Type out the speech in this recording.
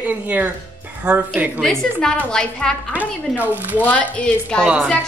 In here perfectly. If this is not a life hack, I don't even know what is, guys. This is